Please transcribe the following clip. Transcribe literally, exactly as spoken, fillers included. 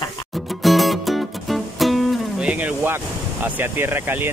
Estoy en el U A C hacia Tierra Caliente.